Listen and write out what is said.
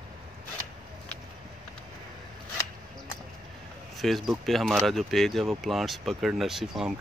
Facebook पे हमारा जो पेज है वो प्लांट्स पकड़ नर्सरी फार्म।